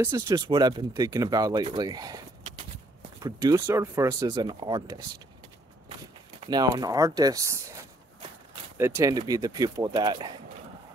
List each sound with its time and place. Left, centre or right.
0.0 s speech: centre
6.4 s speech: centre